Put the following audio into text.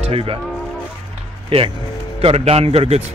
Too, but yeah, got it done, got a good